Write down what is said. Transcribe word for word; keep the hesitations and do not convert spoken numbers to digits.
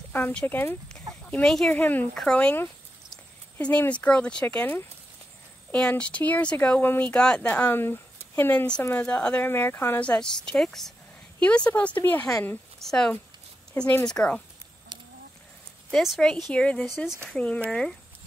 Um, chicken. You may hear him crowing. His name is Girl the Chicken. And two years ago when we got the, um, him and some of the other Ameraucanas as chicks, he was supposed to be a hen. So his name is Girl. This right here, this is Creamer.